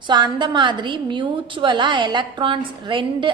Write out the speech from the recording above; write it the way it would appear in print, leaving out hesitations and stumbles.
So அந்த மாதிரி மியூச்சுவலாக electrons ரெண்டு.